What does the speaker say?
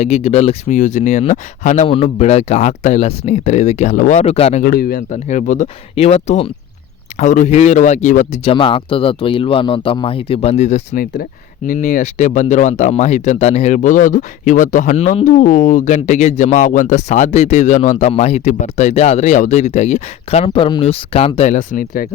ಗೃಹಲಕ್ಷ್ಮಿ ಯೋಜನೆಯನ್ನು ಹಣವನ್ನು ಬಿಡೋಕ್ಕೆ ಆಗ್ತಾ ಇಲ್ಲ ಸ್ನೇಹಿತರೆ. ಇದಕ್ಕೆ ಹಲವಾರು ಕಾರಣಗಳು ಇವೆ ಅಂತಲೇ ಹೇಳ್ಬೋದು. ಇವತ್ತು ಅವರು ಹೇಳಿರುವ ಹಾಗೆ ಇವತ್ತು ಜಮಾ ಆಗ್ತದ ಅಥವಾ ಇಲ್ವಾ ಅನ್ನುವಂಥ ಮಾಹಿತಿ ಬಂದಿದೆ ಸ್ನೇಹಿತರೆ. ನಿನ್ನೆ ಅಷ್ಟೇ ಬಂದಿರುವಂಥ ಮಾಹಿತಿ ಅಂತಲೇ ಹೇಳ್ಬೋದು. ಅದು ಇವತ್ತು 11 ಗಂಟೆಗೆ ಜಮಾ ಆಗುವಂಥ ಸಾಧ್ಯತೆ ಇದೆ ಅನ್ನುವಂಥ ಮಾಹಿತಿ ಬರ್ತಾ ಇದೆ. ಆದರೆ ಯಾವುದೇ ರೀತಿಯಾಗಿ ಕನ್ಫರ್ಮ್ ನ್ಯೂಸ್ ಕಾಣ್ತಾ ಇಲ್ಲ ಸ್ನೇಹಿತರೆ.